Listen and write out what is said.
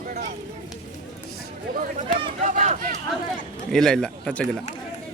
ಇಲ್ಲ ಇಲ್ಲ, ಟಚ್ ಆಗಿಲ್ಲ.